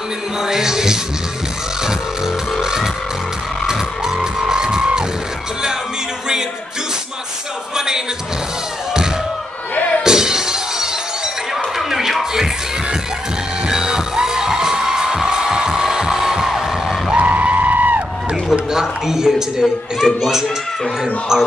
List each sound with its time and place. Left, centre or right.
0.4 s music: centre
1.8 s a sound: centre
2.6 s music: centre
7.7 s music: centre
10.0 s shatter: centre
11.5 s music: centre
13.7 s music: centre
17.1 s a sound: right
18.3 s a child's voice: centre
21.0 s music: centre